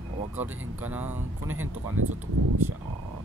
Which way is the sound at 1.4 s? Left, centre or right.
Right.